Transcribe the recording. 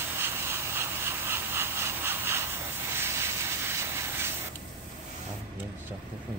아, 얘 진짜.